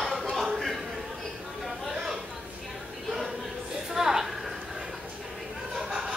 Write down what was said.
Stop.